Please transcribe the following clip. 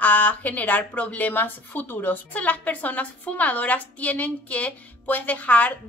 A generar problemas futuros. Las personas fumadoras tienen que, pues, dejar.